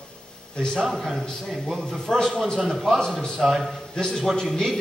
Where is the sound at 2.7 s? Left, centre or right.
Centre.